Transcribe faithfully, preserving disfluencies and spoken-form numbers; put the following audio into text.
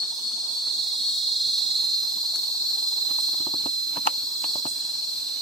(no speech)